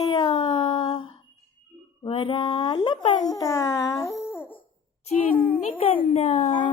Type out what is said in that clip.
అయ్యో వరాల పంట చిన్ని కన్నా.